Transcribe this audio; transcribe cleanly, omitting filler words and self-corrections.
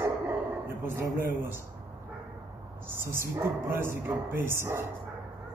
Я поздравляю вас со святым праздником Пейсах.